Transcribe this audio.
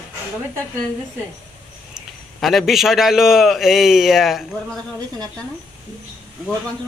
মানে বিষয়টা হলো এই।